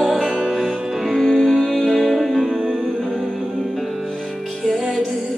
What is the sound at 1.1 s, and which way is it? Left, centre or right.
Music, centre.